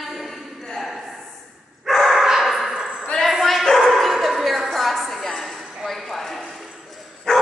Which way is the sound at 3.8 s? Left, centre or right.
Centre.